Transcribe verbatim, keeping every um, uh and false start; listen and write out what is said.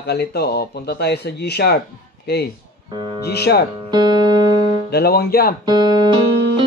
Kalito. O, punta tayo sa G sharp. Okay. G sharp. Dalawang jump.